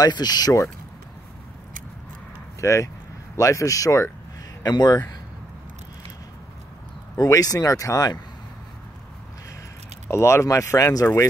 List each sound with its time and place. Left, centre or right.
0.0 s speech: left
2.6 s speech: left
4.6 s speech: left
7.2 s speech: left
10.0 s speech: left